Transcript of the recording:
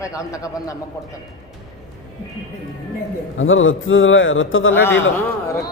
ಅವ್ನು ತಗೊಬಂದು ನಮಗೆ ಕೊಡ್ತಾನೆ. ಅಂದ್ರೆ ರಕ್ತದಲ್ಲೇ ಡೀಲು.